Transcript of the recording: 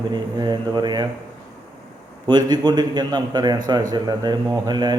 എന്താ പറയുക, പൊരുതിക്കൊണ്ടിരിക്കുന്നത് നമുക്കറിയാൻ സാധിച്ചിട്ടില്ല. എന്തായാലും മോഹൻലാൽ.